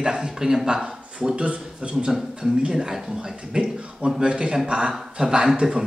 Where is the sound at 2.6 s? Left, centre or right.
Centre.